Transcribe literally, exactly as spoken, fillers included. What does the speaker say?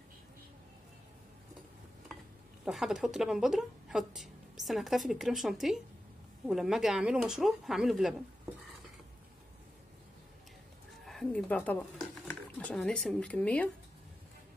لو حابة تحطي لبن بودره حطي، بس أنا هكتفي بالكريم شانتيه، ولما اجي اعمله مشروب هعمله بلبن. هنجيب بقى طبق عشان هنقسم الكمية.